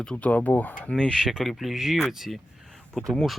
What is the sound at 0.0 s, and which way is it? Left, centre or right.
Speech, centre.